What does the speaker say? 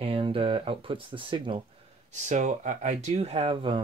And outputs the signal. So I do have.